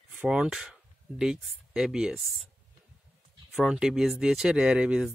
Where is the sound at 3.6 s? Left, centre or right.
Centre.